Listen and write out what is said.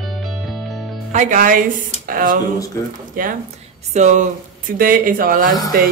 Hi guys. What's good? What's good? Yeah. So today is our last day.